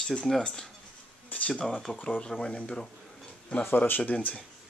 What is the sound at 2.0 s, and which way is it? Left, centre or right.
Speech, left.